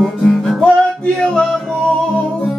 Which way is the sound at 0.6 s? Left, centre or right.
Left.